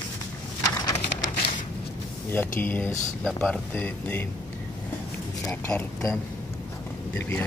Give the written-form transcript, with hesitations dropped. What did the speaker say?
Y aquí es la parte de la carta del viaje.